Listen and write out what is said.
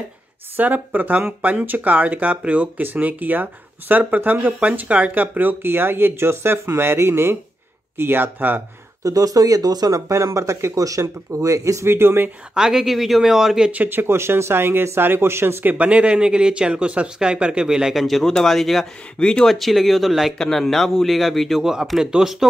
सर्वप्रथम punch card का प्रयोग किसने किया? सर्वप्रथम जो पंच कार्ड का प्रयोग किया ये जोसेफ मैरी ने किया था। तो दोस्तों ये 290 नंबर तक के क्वेश्चन हुए इस वीडियो में। आगे की वीडियो में और भी अच्छे अच्छे क्वेश्चंस आएंगे। सारे क्वेश्चंस के बने रहने के लिए चैनल को सब्सक्राइब करके बेल आइकन जरूर दबा दीजिएगा। वीडियो अच्छी लगी हो तो लाइक करना ना भूलिएगा। वीडियो को अपने दोस्तों।